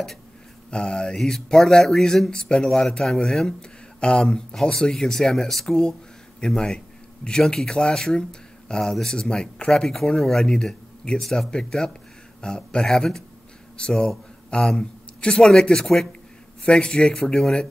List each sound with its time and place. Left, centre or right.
0.7 s speech: centre
9.8 s a man's voice: centre